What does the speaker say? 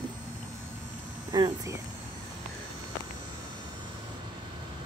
I don't see it.